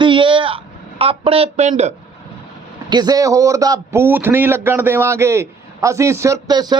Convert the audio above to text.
ایہہ اپنے پنڈ کسے ہور دا بوتھ نہیں لگن دیواں گے۔ اسیں صرف تے صرف۔